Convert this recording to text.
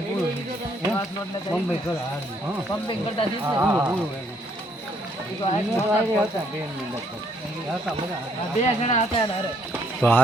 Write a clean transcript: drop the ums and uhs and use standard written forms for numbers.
બે જણા હતા એના હારે. તો આ.